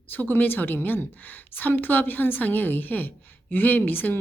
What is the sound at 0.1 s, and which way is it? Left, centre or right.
A woman's voice, left.